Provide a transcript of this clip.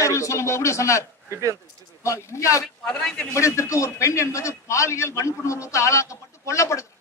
சொல்லும்போது கூட சொன்னார், இந்தியாவில் 15 நிமிடத்திற்கு ஒரு பெண் என்பது பாலியல் வன்புணர்வுக்கு ஆளாக்கப்பட்டு கொல்லப்படுகிறது.